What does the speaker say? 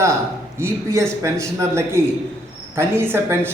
EPS పెన్షనర్లకి కనీస pension.